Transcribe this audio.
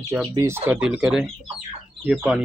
जब भी इसका दिल करे ये पानी।